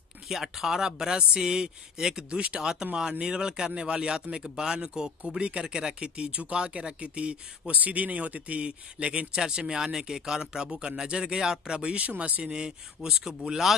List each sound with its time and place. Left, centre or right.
0.3 s speech: centre